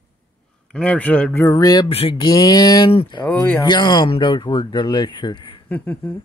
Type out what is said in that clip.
And there's the ribs again. Oh, yeah. Yum, those were delicious.